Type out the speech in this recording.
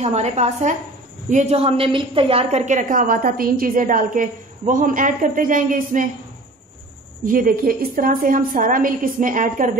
हमारे पास है। ये जो हमने मिल्क तैयार करके रखा हुआ था 3 चीज़ें डाल के, वो हम ऐड करते जाएंगे इसमें। ये देखिए इस तरह से हम सारा मिल्क इसमें ऐड कर।